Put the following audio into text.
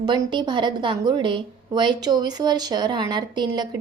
बंटी भारत गांगुर्डे, वय 24 वर्ष, राहणार 3 लकडी.